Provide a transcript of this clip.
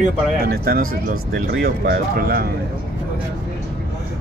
Río para allá. Donde están los del río para el otro lado.